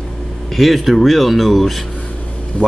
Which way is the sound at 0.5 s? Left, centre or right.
Centre.